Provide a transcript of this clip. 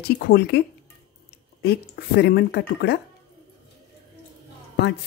खोल के एक सिनेमन का टुकड़ा, 5।